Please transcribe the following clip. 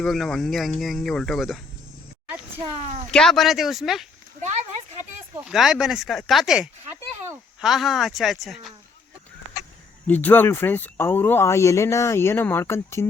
ಇವಾಗ ನಾವು ಹಂಗೆ ಹಂಗೆ ಹಂಗೆ ಹೊಲ್ಟೋಗೋದು. अच्छा। क्या बनाते उसमें? गाय भैंस खाते हैं इसको। गाय भैंस खाते? खाते हैं। हाँ, अच्छा। ನಿಜವಾಗ್ಲೂ ಫ್ರೆಂಡ್ಸ್, ಅವರು ಆ ಎಲೆನ ಏನೋ ಮಾಡ್ಕೊಂಡು.